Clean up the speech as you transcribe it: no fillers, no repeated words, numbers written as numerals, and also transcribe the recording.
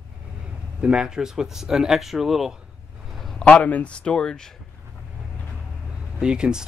The mattress with an extra little ottoman storage that you can